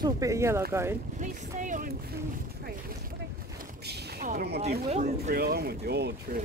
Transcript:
Little bit of yellow going. Please stay on improved trails. Okay. I don't want the improved trail. I want the old trail.